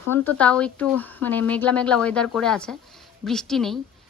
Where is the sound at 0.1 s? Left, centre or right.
Centre.